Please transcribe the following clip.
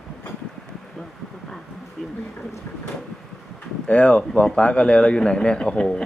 บอกป้า อยู่ เอลบอกป้ากันเร็วเราอยู่ไหนเนี่ย โอ้โห